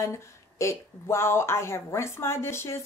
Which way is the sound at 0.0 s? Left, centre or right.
Left.